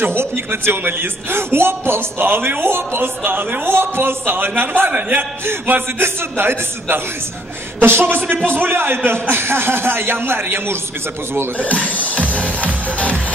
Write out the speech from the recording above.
Гопнік-націоналіст. Опа, встали, опа, встали, опа, встали. Нормально, ні? Вася, іди сюди, іди сюди. Вася. Та що ви собі дозволяєте? Ха-ха-ха, я мер, я можу собі це дозволити.